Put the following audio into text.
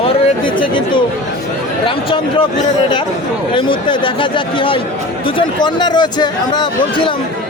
Red দিচ্ছে কিন্তু রামচন্দ্রপুরের radar. এই মুহূর্তে দেখা যাক কি হয়। দুজন কর্নার রয়েছে, আমরা বলছিলাম।